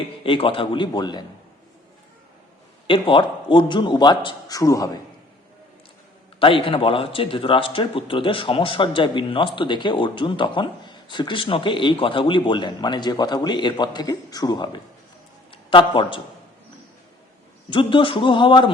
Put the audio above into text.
এই কথাগুলি বললেন। এরপর অর্জুন উবাচ শুরু হবে। তাই এখানে বলা হচ্ছে ধৃতরাষ্ট্রের পুত্রদের সমসজ্জায় বিন্যস্ত দেখে অর্জুন তখন শ্রীকৃষ্ণকে এই কথাগুলি বললেন, মানে যে কথাগুলি এরপর থেকে শুরু হবে। তাৎপর্য, যুদ্ধ শুরু হওয়ার